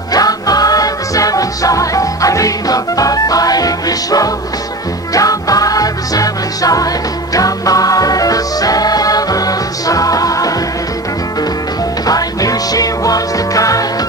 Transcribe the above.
Down by the Severn side, I dream about my English rose. Down by the Severn side, down by the Severn side. I knew she was the kind.